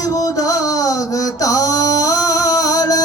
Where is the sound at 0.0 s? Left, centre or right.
Left.